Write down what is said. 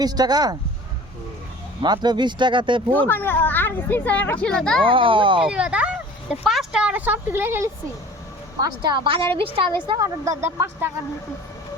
20 টাকা, মাত্র 20 টাকাতে ফুল। আর 6 টাকা ছিল তো, ও। উঠে দিবে তা 5 টাকা সব টিকলে ফেলেছি। 5 টাকা বাজারে 20 টাকা বেচতাম, আর 5 টাকা নিচ্ছি।